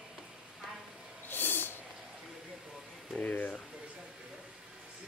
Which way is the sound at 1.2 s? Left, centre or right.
Left.